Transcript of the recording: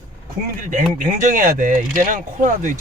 국민들이 냉정해야 돼. 이제는 코로나도.